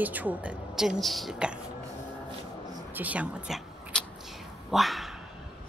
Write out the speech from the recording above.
触的真实感，就像我这样，哇！